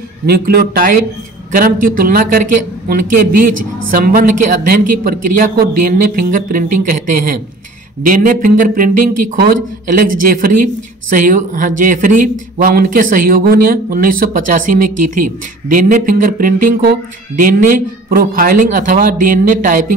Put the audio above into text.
Nucleotide क्रम की तुलना करके उनके बीच संबंध के अध्ययन की प्रक्रिया को डीएनए फिंगरप्रिंटिंग कहते हैं। डीएनए फिंगरप्रिंटिंग की खोज एलेक्स जेफरी व उनके सहयोगियों ने 1985 में की थी। डीएनए फिंगरप्रिंटिंग को डीएनए प्रोफाइलिंग अथवा डीएनए टाइपिंग।